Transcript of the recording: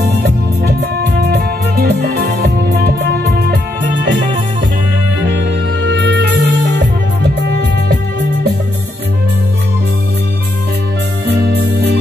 (no speech)